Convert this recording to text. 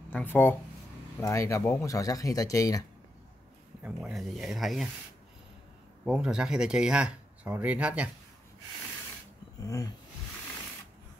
Tăng phô đây là bốn cái sò sắt Hitachi nè, em quay là dễ thấy nha. Bốn sò sắt Hitachi ha, sò riêng hết nha.